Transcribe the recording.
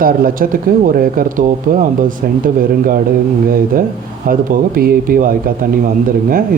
6 லட்சத்துக்கு ஒரு ஏக்கர் தோப்பு, 50 சென்ட்டு வெறுங்காடுங்க இது. அது போக பிஐபி வாய்க்கால் தண்ணி வந்துருங்க.